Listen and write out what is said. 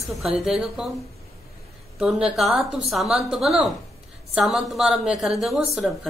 इसको खरीदेगा कौन? तो उनने कहा तुम सामान तो बनाओ, सामान तुम्हारा मैं खरीदूंगा, स्लैब।